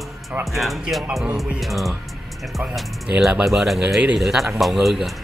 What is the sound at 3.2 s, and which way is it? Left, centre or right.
Speech, centre.